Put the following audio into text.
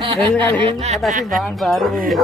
Ya sekali kata timbangan baru.